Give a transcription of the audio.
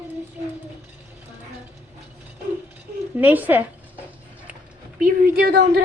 Neyse. Bir video dondur.